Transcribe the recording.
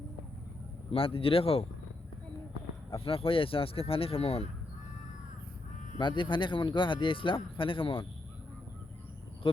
মাতি জুড়ে খাও। আপনার কই আছে আজকে? ফানি কেমন? মাটি ফানি কেমন গো? হাদিয়া ইসলাম, ফানি কেমন? খুব।